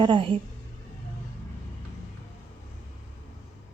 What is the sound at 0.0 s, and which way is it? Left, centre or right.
Speech, centre.